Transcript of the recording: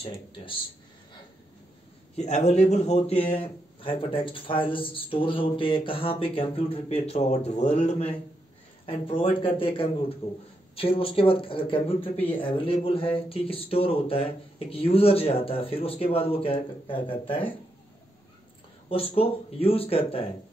ये अवेलेबल होती है, hypertext files store होते हैं कहाँ पे, कंप्यूटर पे, throughout the world में, एंड प्रोवाइड करते हैं कंप्यूटर को। फिर उसके बाद अगर कंप्यूटर पे ये अवेलेबल है, ठीक है, स्टोर होता है, एक यूज़र जाता है, फिर उसके बाद वो क्या क्या करता है, उसको यूज़ करता है।